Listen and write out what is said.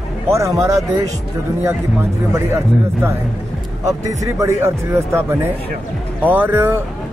और हमारा देश जो दुनिया की पांचवी बड़ी अर्थव्यवस्था है, अब तीसरी बड़ी अर्थव्यवस्था बने और।